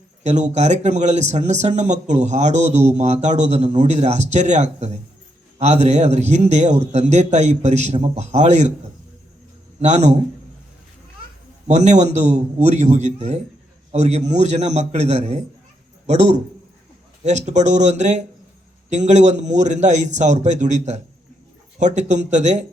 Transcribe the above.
ಕೆಲವು ಕಾರ್ಯಕ್ರಮಗಳಲ್ಲಿ ಸಣ್ಣ ಸಣ್ಣ ಮಕ್ಕಳು ಹಾಡೋದು, ಮಾತಾಡೋದನ್ನು ನೋಡಿದರೆ ಆಶ್ಚರ್ಯ ಆಗ್ತದೆ. ಆದರೆ ಅದರ ಹಿಂದೆ ಅವ್ರ ತಂದೆ ತಾಯಿ ಪರಿಶ್ರಮ ಬಹಳ ಇರ್ತದೆ. ನಾನು ಮೊನ್ನೆ ಒಂದು ಊರಿಗೆ ಹೋಗಿದ್ದೆ. ಅವರಿಗೆ 3 ಜನ ಮಕ್ಕಳಿದ್ದಾರೆ. ಬಡವರು. ಎಷ್ಟು ಬಡವರು ಅಂದರೆ ತಿಂಗಳಿಗೆ ಒಂದು 3,000 ರಿಂದ 5,000 ರೂಪಾಯಿ ದುಡಿತಾರೆ. ಹೊಟ್ಟೆ ತುಂಬ್ತದೆ.